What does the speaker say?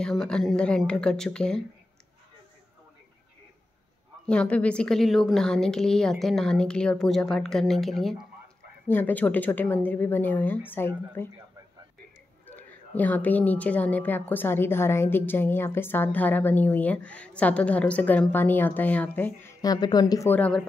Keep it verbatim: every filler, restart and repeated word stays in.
हम अंदर एंटर कर चुके हैं। यहाँ पे बेसिकली लोग नहाने के लिए ही आते हैं, नहाने के लिए और पूजा पाठ करने के लिए। यहाँ पे छोटे छोटे मंदिर भी बने हुए हैं साइड पे। यहाँ पे ये नीचे जाने पे आपको सारी धाराएं दिख जाएंगी। यहाँ पे सात धारा बनी हुई है, सातों धारों से गर्म पानी आता है यहाँ पे। यहाँ पे twenty four hour.